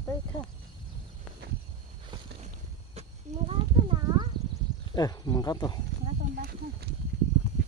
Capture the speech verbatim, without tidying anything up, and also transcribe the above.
Tới khá. Ờ, mình có tổ.